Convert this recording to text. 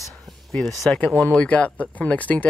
Be the second one we've got from an extinct